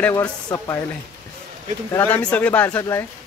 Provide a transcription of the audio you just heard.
वर्स सोंपपा येयलें. तर आतां आमी सगळे भायर सरलाय.